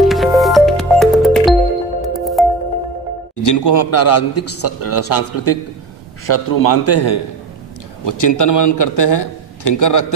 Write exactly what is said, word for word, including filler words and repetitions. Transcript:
जिनको हम अपना राजनीतिक सांस्कृतिक शत्रु मानते हैं, वो चिंतन मनन करते हैं, थिंकर रखते।